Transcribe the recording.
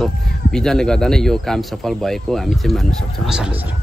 भिजनले गर्दा नै यो काम सफल भएको हामी चाहिँ मान्न सक्छौँ।